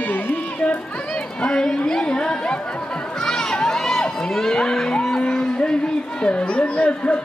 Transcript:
Le 8, Aélie, et le 8, le 9,